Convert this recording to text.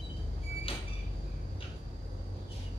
(no speech)